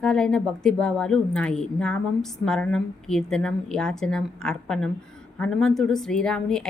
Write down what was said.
రకాలైన భక్తిభావాలు ఉన్నాయి. నామం, స్మరణం, కీర్తనం, యాచనం, అర్పణం. హనుమంతుడు శ్రీరాముని.